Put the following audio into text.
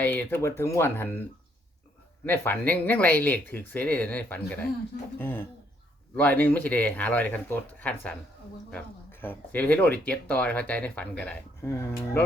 ทั้งเบิดทั้งมวลหันในฝันยังไล่เลขถือเสียได้เลยในฝันก็ได้ เออ 100มันสิได้500ในคันโต๊ดขั้นสัน ครับ ครับ เสียเฮโร่ได้เจ็ดต่อเข้าใจในฝันก็ได้ อืม